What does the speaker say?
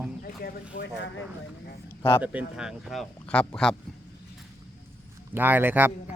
ให้แกไปโกยทางให้หน่อยนะ ครับ จะเป็นทางเข้า ครับครับ ได้เลยครับ